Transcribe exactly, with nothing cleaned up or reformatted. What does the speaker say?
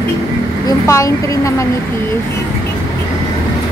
Yung pine tree na manipis.